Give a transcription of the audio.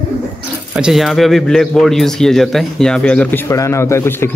अच्छा, यहाँ पे अभी black board use किया जाता है। यहाँ पे अगर कुछ पढ़ाना होता है, कुछ लिखना।